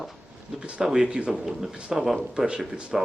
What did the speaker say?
Ну, підстави які завгодно. Підстава, перша підстава.